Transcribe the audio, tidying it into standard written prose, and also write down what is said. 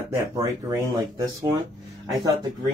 That bright green like this one. I thought the green